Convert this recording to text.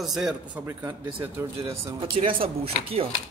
Zero pro fabricante desse setor de direção. Vou tirar essa bucha aqui, ó.